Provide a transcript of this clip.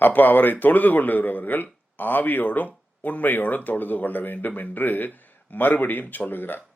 அப்ப அவரை தொழுது கொள்ளுகிறவர்கள் ஆவியோடும் உண்மையோடும் தொழுது கொள்ள வேண்டும் என்று மறுபடியும் சொல்லுகிறார்.